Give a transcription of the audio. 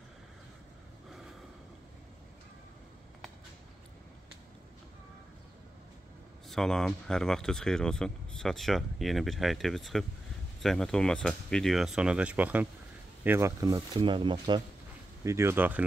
Salam, hər vaxtınız xeyir olsun. Satışa yeni bir həyət evi çıxıb. Zəhmət olmasa videoya sonadək baxın. Ev haqqında bütün məlumatlar video daxilində.